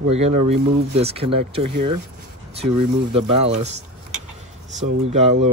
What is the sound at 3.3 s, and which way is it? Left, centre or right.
Speech, centre.